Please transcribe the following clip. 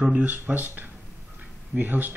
Introduce first. We have